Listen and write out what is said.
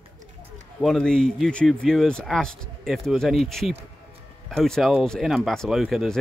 One of the YouTube viewers asked if there was any cheap hotels in Ambatoloaka. There's